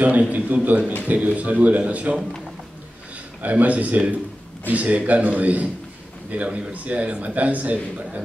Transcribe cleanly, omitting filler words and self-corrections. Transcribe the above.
E Instituto del Ministerio de Salud de la Nación. Además es el vicedecano de la Universidad de La Matanza, del Departamento.